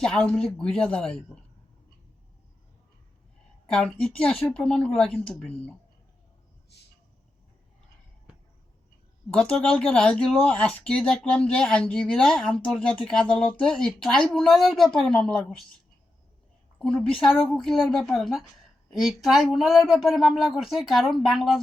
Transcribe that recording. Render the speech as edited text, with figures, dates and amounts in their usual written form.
আওয়ামী লীগ ঘুরে দাঁড়াইব, কারণ ইতিহাসের প্রমাণগুলো কিন্তু ভিন্ন। গতকালকে রায় দিল, আজকেই দেখলাম যে আইনজীবীরা আন্তর্জাতিক আদালতে এই ট্রাইব্যুনালের ব্যাপারে মামলা করছে, কোনো বিচারক উকিলের ব্যাপারে না, এই ট্রাইব্যুনালের ব্যাপারে মামলা করছে। কারণ বাংলাদেশ।